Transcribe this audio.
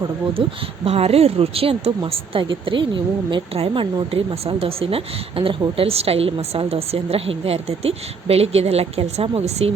ಕೊಡ್ಬೋದು. ಭಾರಿ ರುಚಿ ಅಂತೂ ಮಸ್ತಾಗಿತ್ತು ರೀ. ನೀವು ಒಮ್ಮೆ ಟ್ರೈ ಮಾಡಿ ನೋಡಿರಿ ಮಸಾಲೆ ದೋಸೆನ. ಅಂದ್ರೆ ಹೋಟೆಲ್ ಸ್ಟೈಲ್ ಮಸಾಲೆ ದೋಸೆ ಅಂದ್ರೆ ಹಿಂಗೆ ಇರ್ತೈತಿ. ಬೆಳಿಗ್ಗೆದೆಲ್ಲ ಕೆಲಸ ಮುಗಿಸಿ.